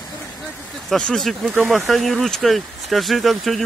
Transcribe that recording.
Сашусик, ну-ка махани ручкой, скажи там что-нибудь.